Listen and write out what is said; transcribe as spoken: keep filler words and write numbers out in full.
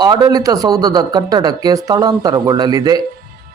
ಆಡಳಿತ ಸೌಧದ ಕಟ್ಟಡಕ್ಕೆ ಸ್ಥಳಾಂತರಗೊಳ್ಳಲಿದೆ.